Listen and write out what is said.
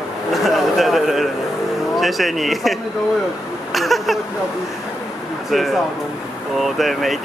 对对对对对，谢谢你。上面都会有，有时候都会听到你介绍的东西。哦，对，每。